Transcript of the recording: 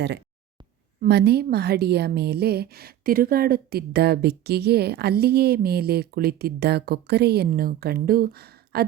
ಮನೆ ಮಹಡಿಯ ಮೇಲೆ ತಿರುಗಾಡುತ್ತಿದ್ದ ಬೆಕ್ಕಿಗೆ ಅಲ್ಲಿಯೇ ಮೇಲೆ ಕುಳಿತಿದ್ದ ಕೊಕ್ಕರೆಯನ್ನು ಕಂಡು.